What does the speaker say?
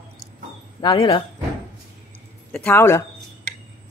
ดาวนี่เหรอ แต่เช้าเหรอ?